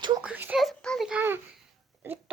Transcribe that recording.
Çok yüksek zıpladık ha. Evet.